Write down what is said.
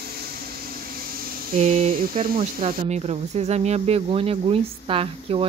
Eu quero mostrar também para vocês a minha begônia Green Star, que eu